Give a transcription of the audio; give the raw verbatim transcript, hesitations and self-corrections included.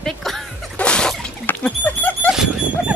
Te